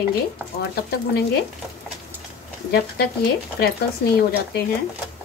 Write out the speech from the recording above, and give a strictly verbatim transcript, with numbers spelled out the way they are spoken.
और तब तक भुनेंगे जब तक ये क्रैकल्स नहीं हो जाते हैं।